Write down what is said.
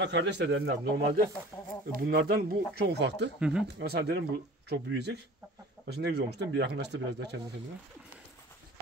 Kardeşler de abi normalde bunlardan bu çok ufaktı. Hı hı. Ben sana derim bu çok büyüyecek. Bak şimdi ne güzel olmuş değil mi? Bir yakınlaştı biraz daha kendi kendine.